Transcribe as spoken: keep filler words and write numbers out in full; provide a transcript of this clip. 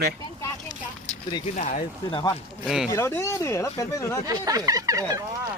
ตัวนี้ขึ้นหนาขึ้นหนาห้อน อืม กี่เราดื้อดื้อแล้วเป็นไม่รู้นะดื้อดื้อเออ